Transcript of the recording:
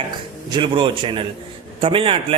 ஜில்ப்ரோ channel. தமிழ்நாட்டில்.